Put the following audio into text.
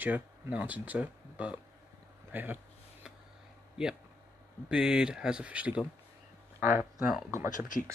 Announcing so, but hey ho. Yep, beard has officially gone. I have now got my chubby cheeks.